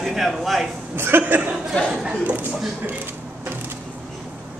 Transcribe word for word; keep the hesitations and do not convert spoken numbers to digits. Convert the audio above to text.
Didn't have a life.